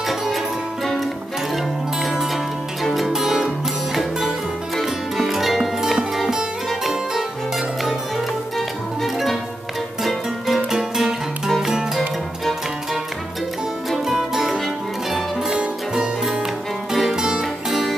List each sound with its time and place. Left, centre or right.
1.5 s zither: centre
3.1 s music: centre
14.0 s music: centre